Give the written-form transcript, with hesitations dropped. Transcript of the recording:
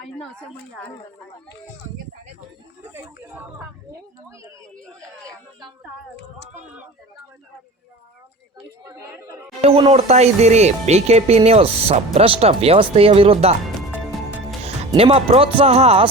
ನೀವು ನೋಡ್ತಾ ಇದ್ದೀರಿ ಬಿಕೆಪಿ ನ್ಯೂಸ್, ಭ್ರಷ್ಟ ವ್ಯವಸ್ಥೆಯ ವಿರುದ್ಧ. ನಿಮ್ಮ ಪ್ರೋತ್ಸಾಹ.